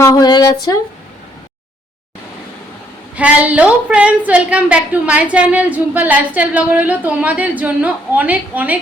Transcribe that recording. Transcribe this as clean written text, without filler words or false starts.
হয়ে গেছে। Hello friends, welcome back to my channel Jhumpa lifestyle blogger. হলো তোমাদের জন্য অনেক অনেক।